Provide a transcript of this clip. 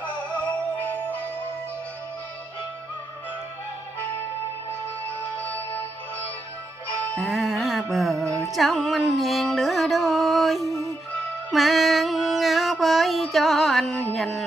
Bờ sông anh hiền đưa đôi, mang áo phơi cho anh nhìn.